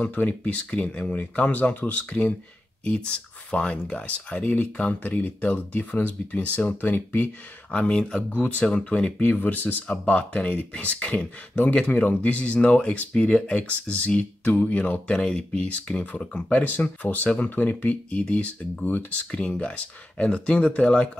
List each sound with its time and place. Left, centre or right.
0.0 s speech: left
7.7 s speech: centre
8.6 s speech: centre
9.2 s speech: left
15.1 s speech: centre